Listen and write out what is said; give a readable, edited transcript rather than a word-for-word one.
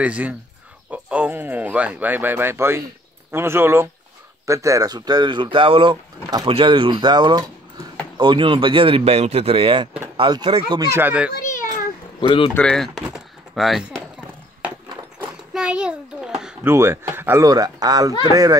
Presi? Oh, vai, vai, vai, vai. Poi uno solo? Per terra, sul tavolo, appoggiateli sul tavolo. Ognuno, appoggiateli bene, tutti e tre, eh. Al tre cominciate. Pure tu tre? Vai. No, io sono due. Due. Allora, al tre.